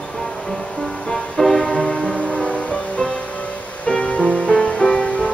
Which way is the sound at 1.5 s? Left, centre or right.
Centre.